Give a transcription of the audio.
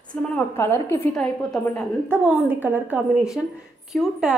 అసలు మనం ఆ కలర్కి ఫిట్ అయిపోతామండి, అంత బాగుంది colour combination. Cute.